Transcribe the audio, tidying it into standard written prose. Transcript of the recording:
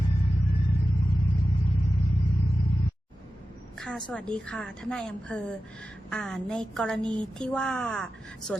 ค่ะสวัสดีค่ะท่านนายอำเภอ ในกรณีที่ว่าสวน